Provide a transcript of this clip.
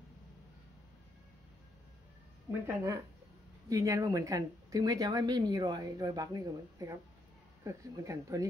เหมือนกันฮะ ยืนยันว่าเหมือนกัน ถึงแม้จะว่าไม่มีรอยบักนี่ก็เหมือนนะครับ ก็คือเหมือนกันตัวนี้